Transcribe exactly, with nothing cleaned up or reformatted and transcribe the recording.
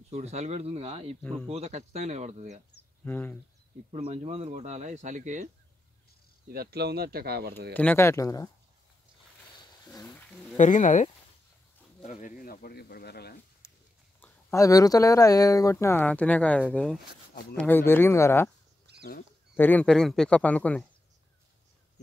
చూడు చలి పెడుతుందిగా ఇప్పుడు, పూత ఖచ్చితంగా నిలబడుతుంది. ఇప్పుడు మంచి మందులు కొట్టాలి ఈ చలికి. ఇది ఎట్లా ఉందో అట్లే కాయపడుతుంది. తినేకాయ ఎట్లుందిరా? పెరిగింది అది? పెరిగింది, అప్పటికి ఇప్పుడు పెరగలే. అది పెరుగుతలేదురా, ఏది కొట్టినా తినేకాయ అది. అది పెరిగింది కదా, పెరిగింది పెరిగింది, పికప్ అందుకుంది.